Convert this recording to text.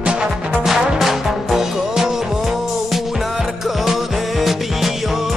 Como un arco de.